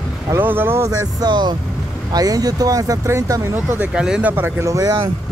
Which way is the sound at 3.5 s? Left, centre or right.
Centre.